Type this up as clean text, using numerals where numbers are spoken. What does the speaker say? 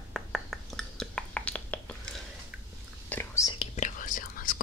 Trouxe aqui pra você umas.